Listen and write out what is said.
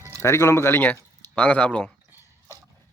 கறி குழம்பு களிங்க, வாங்க சாப்பிடுவோம்.